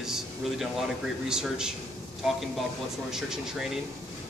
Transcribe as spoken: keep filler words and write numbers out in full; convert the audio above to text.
Has really done a lot of great research talking about blood flow restriction training.